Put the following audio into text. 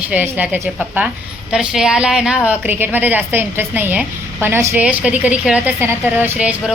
श्रेयसला त्याचे पप्पा. तर श्रेयाला आहे ना क्रिकेटमध्ये जास्त इंटरेस्ट नाही आहे, पण श्रेयस कधी कधी खेळत असते ना, तर श्रेयस बरोबर.